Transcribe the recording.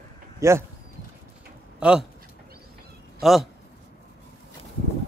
Gel. Al. Al.